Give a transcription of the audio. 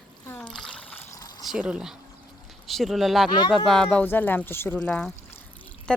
शिरूला, शिरूला लागले बाबा, भाऊ झालाय आमच्या शिरूला. तर.